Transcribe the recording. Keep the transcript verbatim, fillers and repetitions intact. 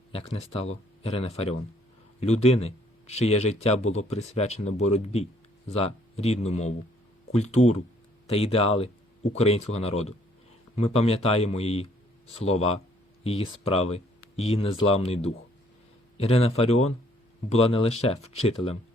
Як не стало Ірини Фаріон, людини, чиє життя було присвячене боротьбі за рідну мову, культуру та ідеали українського народу. Ми пам'ятаємо її слова, її справи, її незламний дух. Ірина Фаріон була не лише вчителем.